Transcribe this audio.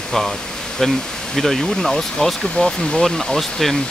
Part. Wenn wieder Juden rausgeworfen wurden aus den